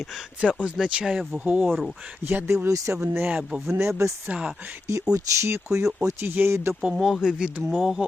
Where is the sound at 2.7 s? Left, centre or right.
Right.